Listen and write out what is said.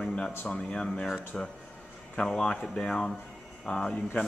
Nuts on the end there to kind of lock it down. You can kind